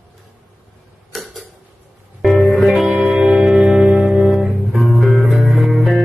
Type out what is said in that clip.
(no speech)